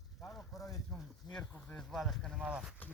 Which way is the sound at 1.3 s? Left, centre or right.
Centre.